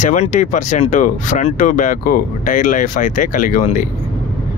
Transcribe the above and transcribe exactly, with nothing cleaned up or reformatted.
Seventy percent front back tyre life అయితే కలిగి ఉంది.